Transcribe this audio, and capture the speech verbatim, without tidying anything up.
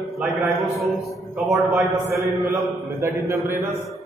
Like ribosomes covered by the cell envelope, that is membranous.